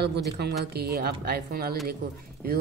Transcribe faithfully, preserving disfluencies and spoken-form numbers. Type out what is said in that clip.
को दिखाऊंगा कि ये आप आईफोन वाले देखो।